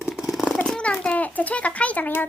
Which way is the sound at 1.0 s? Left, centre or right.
Centre.